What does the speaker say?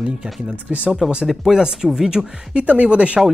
Link aqui na descrição para você depois assistir o vídeo e também vou deixar o